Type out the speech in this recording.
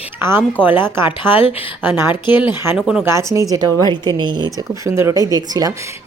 আম, কলা, কাঁঠাল, নারকেল, হেন কোনো গাছ নেই যেটা ওর বাড়িতে নেই। এই যে খুব সুন্দর, ওটাই দেখছিলাম।